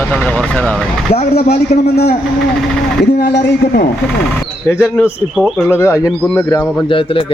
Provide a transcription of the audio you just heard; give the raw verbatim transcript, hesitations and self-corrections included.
ജാഗ്രത പാലിക്കണമെന്ന് ഇതിനാൽ അറിയിക്കുന്നു. ഏജന്റ് ന്യൂസ് ഇപ്പോൾ ഉള്ളത് അയ്യൻകുന്ന് ഗ്രാമപഞ്ചായത്തിലെ.